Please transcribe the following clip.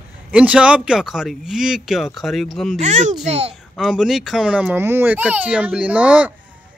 इंशा, आप क्या खा रही हो? ये क्या खा रही हो गंदी बच्ची? अंब नहीं खावना मामू, ये कच्ची अंबली ना।